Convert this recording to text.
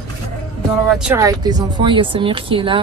Dans la voiture avec les enfants, il y a Samir qui est là.